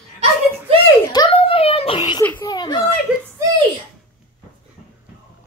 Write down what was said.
I can see! Come over here and look at the camera. No, I can see!